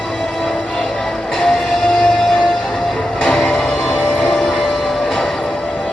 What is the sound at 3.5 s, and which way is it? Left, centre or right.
Music, centre.